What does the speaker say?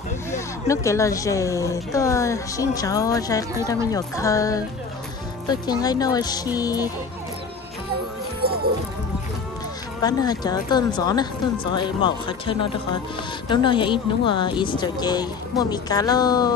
Nước cái là rể tôi xin cháu ra cái đó mình nhỏ khơ tôi chỉ ngay nó xí bán là chợ tuần gió nè, tuần gió em bảo khó chơi nó được rồi đúng rồi ít đúng rồi Easter chơi mua mì cá lô.